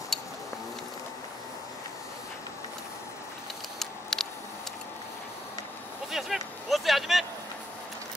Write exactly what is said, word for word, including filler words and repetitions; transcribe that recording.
放水始め。放水始め。